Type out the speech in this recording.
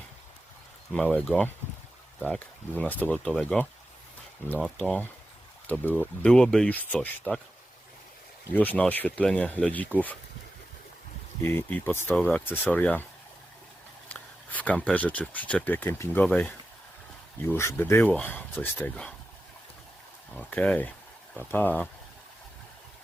Małego, tak, 12-woltowego, no to byłoby już coś, tak? Już na oświetlenie ledzików i podstawowe akcesoria w kamperze czy w przyczepie kempingowej już by było coś z tego. Okej, pa pa.